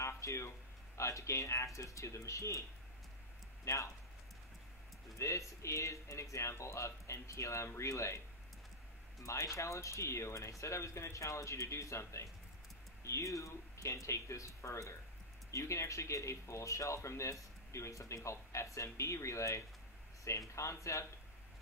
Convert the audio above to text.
Have to gain access to the machine. Now, this is an example of ntlmrelayx. My challenge to you, and I said I was going to challenge you to do something, you can take this further. You can actually get a full shell from this doing something called SMB relay. Same concept.